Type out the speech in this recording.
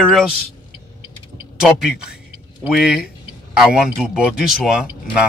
Various topic wey I wan do, but this one na.